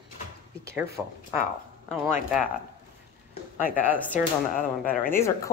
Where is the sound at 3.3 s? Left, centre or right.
Left.